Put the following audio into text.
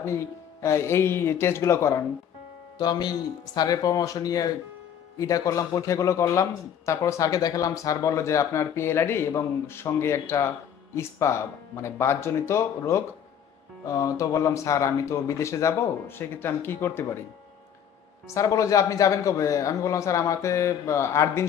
আপনি এই টেস্টগুলো করান। তো আমি স্যারের পরামর্শ নিয়ে এটা করলাম, পরীক্ষাগুলো করলাম। তারপর স্যারকে দেখালাম, স্যার বললো যে আপনার PLID এবং সঙ্গে একটা স্পা মানে বাতজনিত রোগ। তো বললাম স্যার আমি তো বিদেশে যাব, সেক্ষেত্রে আমি কি করতে পারি? স্যার বললো যে আপনি যাবেন কবে? আমি বললাম স্যার আমাকে 8 দিন।